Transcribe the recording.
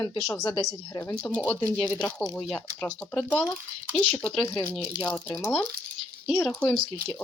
Пішов за 10 гривень, тому один я відраховую, я просто придбала, інші по 3 гривні я отримала. І рахуємо, скільки.